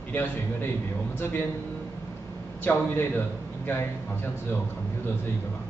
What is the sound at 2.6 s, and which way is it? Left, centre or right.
A man's voice, left.